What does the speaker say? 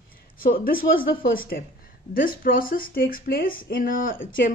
So this was the first step. This process takes place in a chamber.